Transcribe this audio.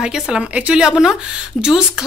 Hai khe salam. Actually abono juice.